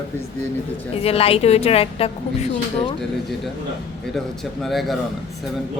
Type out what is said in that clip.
Piece দিয়ে নিতে চান। এই যে লাইট ওয়েটের একটা খুব সুন্দর। স্টাইলের যেটা, এটা হচ্ছে আপনার 11 আনা, 7।